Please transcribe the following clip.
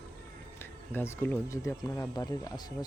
গাছগুলো যদি আপনারা বাড়ির আশেপাশে।